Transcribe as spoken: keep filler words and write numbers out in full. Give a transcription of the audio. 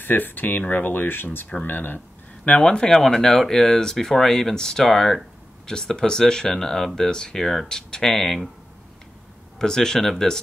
fifteen revolutions per minute. Now, one thing I want to note is, before I even start, just the position of this here tang, position of this.